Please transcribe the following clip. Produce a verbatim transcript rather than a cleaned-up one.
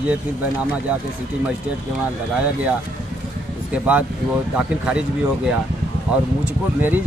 ये फिर बैनामा जाके सिटी मजिस्ट्रेट के वहाँ लगाया गया। उसके बाद वो दाखिल खारिज भी हो गया और मुझको मेरी।